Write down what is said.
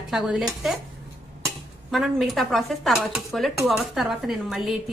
అట్లా వదిలేస్తే మనం మిగతా ప్రాసెస్ తర్వాత చూసుకోవాలి. 2 అవర్స్ తర్వాత నేను మళ్ళీ.